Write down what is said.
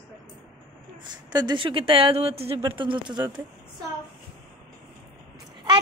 तो दिशु कितना याद हुआ तुझे बर्तन धोते धोते? सॉफ्ट।